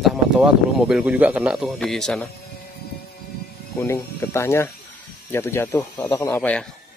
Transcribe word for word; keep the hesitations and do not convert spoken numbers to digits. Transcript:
Getah matoa tuh, mobilku juga kena tuh di sana. Kuning getahnya jatuh-jatuh, atau kenapa ya.